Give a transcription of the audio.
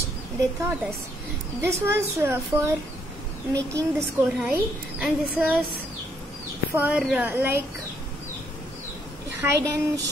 They taught us. This was for making the score high, and this was for like hide and